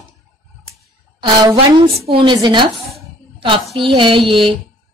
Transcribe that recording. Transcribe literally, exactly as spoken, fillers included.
One spoon is enough, काफी है ये।